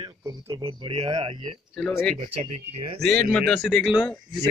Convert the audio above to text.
कबूतर बहुत बढ़िया है, आइए। चलो एक बच्चा बिक्री है, रेड मद्रासी देख लो। जिसे।